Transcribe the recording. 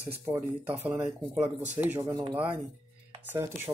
Vocês podem estar falando aí com o colega de vocês, jogando online, certo? Deixa eu